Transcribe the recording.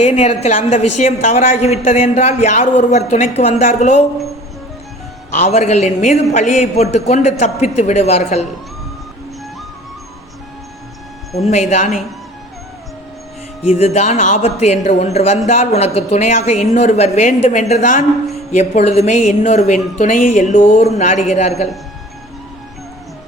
நேரத்தில் அந்த விஷயம் தவறாகிவிட்டது என்றால் யார் ஒருவர் துணைக்கு வந்தார்களோ அவர்களின் மீது பழியை போட்டுக்கொண்டு தப்பித்து விடுவார்கள். உண்மைதானே? இதுதான் ஆபத்து என்று ஒன்று வந்தால் உனக்கு துணையாக இன்னொருவர் வேண்டும் என்றுதான் எப்பொழுதுமே இன்னொருவன் துணையை எல்லோரும் நாடுகிறார்கள்.